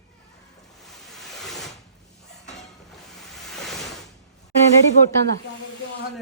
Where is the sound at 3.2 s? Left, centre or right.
Centre.